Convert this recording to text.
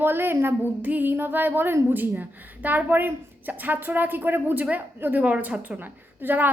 বলেন না বুদ্ধিহীনতায় বলেন, বুঝি না। তারপরে ছাত্ররা কী করে বুঝবে, যদি বড় ছাত্র নয়, তো যারা।